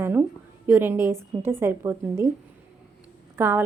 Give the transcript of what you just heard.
ఇవి రెండు వేసుకుంటే సరిపోతుంది. కావాలి.